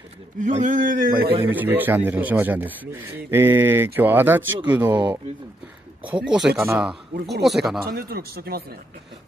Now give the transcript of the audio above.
はい、バイクで導くチャンネルのしまちゃんです。今日は足立区の高校生かな、高校生かな。チャンネル登録しときますね。